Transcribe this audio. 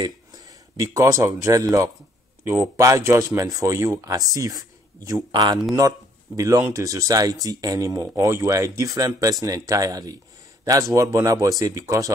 Because of dreadlock, they will pass judgment for you as if you are not belong to society anymore, or you are a different person entirely. That's what Burna Boy said because of.